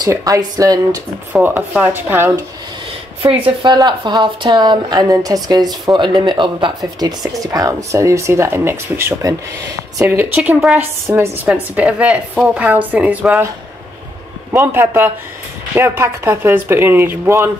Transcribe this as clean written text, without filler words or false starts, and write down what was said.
To Iceland for a £30 freezer fill up for half term, and then Tesco's for a limit of about £50 to £60. So you'll see that in next week's shopping. So we've got chicken breasts, the most expensive bit of it, £4 I think these were. One pepper. We have a pack of peppers, but we only needed one.